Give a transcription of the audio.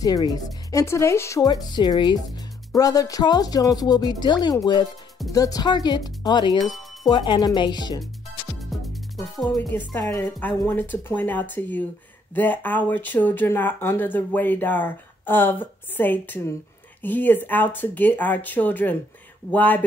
Series. In today's short series, Brother Charles Jones will be dealing with the target audience for animation. Before we get started, I wanted to point out to you that our children are under the radar of Satan. He is out to get our children. Why?